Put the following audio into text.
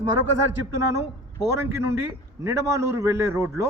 మరొకసారి చెప్తున్నాను, పోరంకి నుండి నిడమానూరు వెళ్లే రోడ్లో.